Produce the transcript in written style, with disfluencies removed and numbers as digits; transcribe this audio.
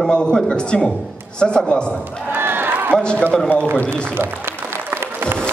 Мало ходит, как стимул. Все согласны? Мальчик, который мало ходит, иди сюда.